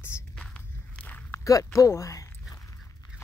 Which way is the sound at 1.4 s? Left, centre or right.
Left.